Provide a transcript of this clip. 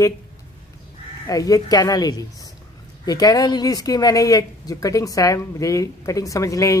ये कैना लिलीज, ये कैना लिलीज की मैंने ये जो कटिंग्स है, मुझे कटिंग समझ लें।